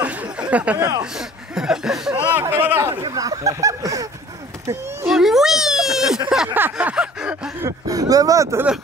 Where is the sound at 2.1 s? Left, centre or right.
Centre.